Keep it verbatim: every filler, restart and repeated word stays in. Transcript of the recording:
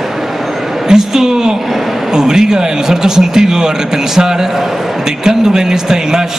Isto obriga, en certo sentido, a repensar de cando ven esta imaxe.